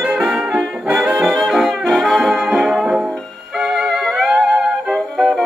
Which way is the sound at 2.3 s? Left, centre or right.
Centre.